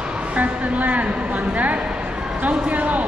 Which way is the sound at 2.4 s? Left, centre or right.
Right.